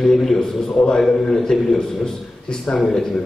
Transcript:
Belirleyebiliyorsunuz, olayları yönetebiliyorsunuz. Sistem yönetimi.